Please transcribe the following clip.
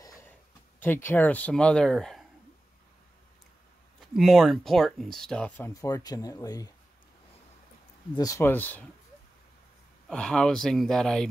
Take care of some other more important stuff, unfortunately. This was a housing that I